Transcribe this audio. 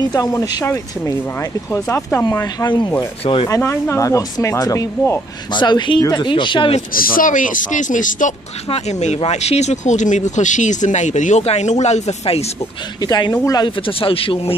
You don't want to show it to me, right? Because I've done my homework. Sorry, and I know what's meant to be what. Madam, so he's showing. Sorry, excuse me, stop cutting me, right? She's recording me because she's the neighbour. You're going all over Facebook. You're going all over the social media.